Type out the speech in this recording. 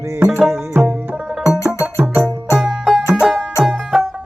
রে।